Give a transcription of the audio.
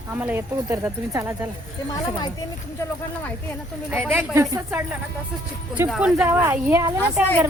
आम्हाला येतो उतरता, तुम्ही चला चला. ते मला माहिती आहे, मी तुमच्या लोकांना माहिती आहे ना, तुम्ही जसं चढलं ना तसंच चिपकून. चिपकून जावा. हे आलं ना त्या.